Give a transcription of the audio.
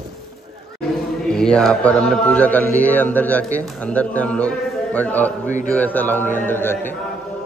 यहाँ पर हमने पूजा कर ली है अंदर जाके, अंदर थे हम लोग, बट वीडियो ऐसा अलाउ नहीं अंदर जाके।